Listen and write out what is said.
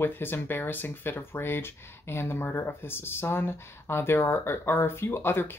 With his embarrassing fit of rage and the murder of his son. There are a few other